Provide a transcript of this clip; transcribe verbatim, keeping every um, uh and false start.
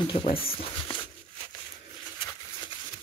Anche questo.